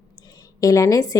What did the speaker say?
El